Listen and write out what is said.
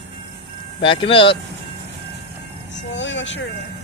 Backing up. Slowly but surely.